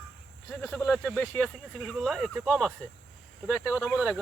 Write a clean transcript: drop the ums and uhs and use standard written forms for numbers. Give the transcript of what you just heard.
কিছু কিছুগুলো হচ্ছে বেশি আছে, কিছু কিছুগুলো এর চেয়ে কম আছে। তবে একটা কথা মনে রাখবেন।